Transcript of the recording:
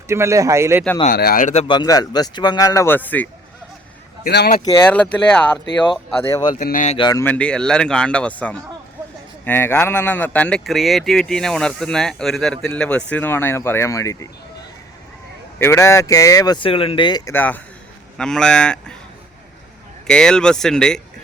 ഏറ്റവും വലിയ ഹൈലൈറ്റ് എന്നാ പറയുക അവിടുത്തെ ബംഗാൾ, വെസ്റ്റ് ബംഗാളിന്റെ ബസ്. ഇത് നമ്മളെ കേരളത്തിലെ RTO അതേപോലെ തന്നെ ഗവൺമെൻറ് എല്ലാവരും കാണേണ്ട ബസ്സാണ്. കാരണം എന്താ, തന്റെ ക്രിയേറ്റിവിറ്റീനെ ഉണർത്തുന്ന ഒരു തരത്തിലുള്ള ബസ് എന്ന് വേണം അതിനെ പറയാൻ വേണ്ടിയിട്ട്. ഇവിടെ KA ബസ്സുകളുണ്ട്. ഇതാ നമ്മളെ KL ബസ്സുണ്ട്.